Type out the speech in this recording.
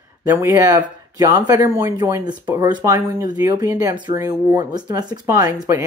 Then we have John Fetterman joined the pro-spying wing of the GOP and Dems to renew warrantless domestic spying despite